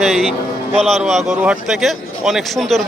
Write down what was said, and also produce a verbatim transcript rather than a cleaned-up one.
এই কলারোয়া গরুহাট থেকে অনেক সুন্দর।